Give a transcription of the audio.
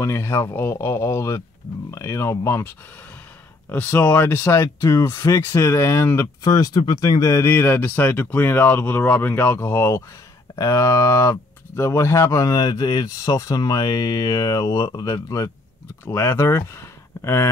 When you have all the bumps. So I decided to fix it, and the first stupid thing that I did, I decided to clean it out with a rubbing alcohol. What happened, it softened my leather.